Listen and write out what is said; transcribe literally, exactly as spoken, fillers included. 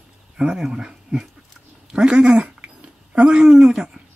上がれ、ほら。うん。かいかいかい。上がれ、みんなちゃん。